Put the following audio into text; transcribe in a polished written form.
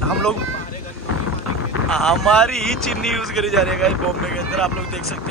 हम लोग हमारी ही चीनी यूज करी जा रही है गाइस बॉम्बे के अंदर, आप लोग देख सकते।